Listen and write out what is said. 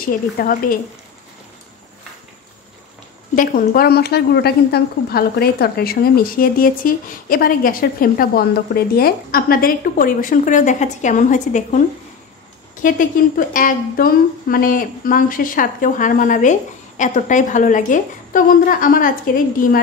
মিশিয়ে দিতে হবে। দেখুন, গরম মশলার গুঁড়োটা কিন্তু আমি খুব ভালো করে এই তরকারির সঙ্গে মিশিয়ে দিয়েছি। এবারে গ্যাসের ফ্লেমটা বন্ধ করে দিয়ে আপনাদের একটু পরিবেশন করেও দেখাচ্ছি কেমন হয়েছে। দেখুন, খেতে কিন্তু একদম মানে মাংসের স্বাদকেও হার মানাবে, এতটাই ভালো লাগে। তো বন্ধুরা, আমার আজকের এই ডিম আর